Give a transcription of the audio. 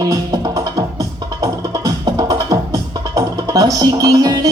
ആശിക്കിങ്ങളെ.